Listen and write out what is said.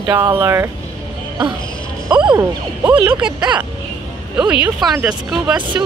Dollar. Oh, look at that. Oh, you found the scuba suit.